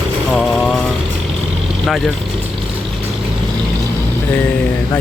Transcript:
อ๋อ น่าจะ